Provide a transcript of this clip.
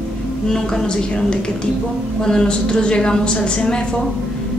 Nunca nos dijeron de qué tipo. Cuando nosotros llegamos al SEMEFO,